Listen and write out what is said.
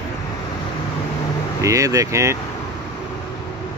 ये देखें।